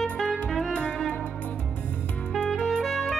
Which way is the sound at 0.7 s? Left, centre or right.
Centre.